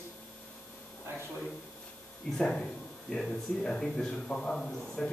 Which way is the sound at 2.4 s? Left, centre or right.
Centre.